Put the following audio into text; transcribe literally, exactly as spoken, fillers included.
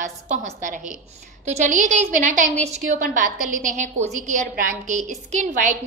पहुंचता रहे। तो चलिए गाइस, बिना टाइम वेस्ट किए अपन बात कर लेते हैं Cozi care brand के स्किन वाइट।